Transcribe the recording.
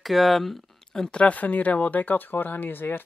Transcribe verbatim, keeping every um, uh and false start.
Um, een treffen hier in wat ik had georganiseerd.